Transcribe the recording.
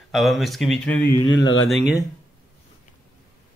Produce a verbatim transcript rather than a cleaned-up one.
अब हम इसके बीच में भी यूनियन लगा देंगे।